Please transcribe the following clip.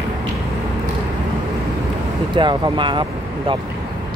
พี่เจ้าเข้ามาครับ drop.